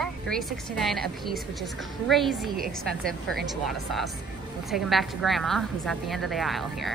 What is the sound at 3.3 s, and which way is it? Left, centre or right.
A woman's voice, centre.